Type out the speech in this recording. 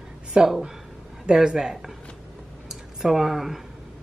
So there's that. So.